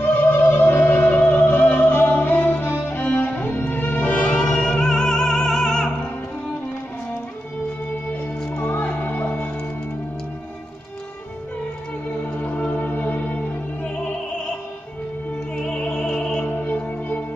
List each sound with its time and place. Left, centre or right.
0.0 s music: left; by 5.9 s centre
8.5 s music: left
12.3 s music: left
15.5 s music: centre
16.4 s music: left